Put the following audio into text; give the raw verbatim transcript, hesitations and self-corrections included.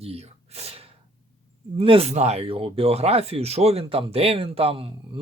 Діях. Не знаю його біографію, що він там, де він там.